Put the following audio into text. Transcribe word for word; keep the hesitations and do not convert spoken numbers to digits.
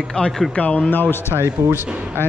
I could go on those tables and